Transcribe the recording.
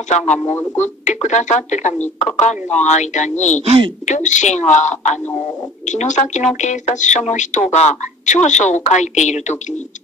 さんが潜ってくださってた3日間の間に、はい。両親は城崎の警察署の人が調書を書いている時に。